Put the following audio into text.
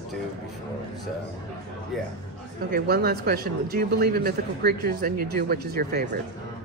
Do before, so yeah. Okay, one last question. Do you believe in mythical creatures, and you do, which is your favorite?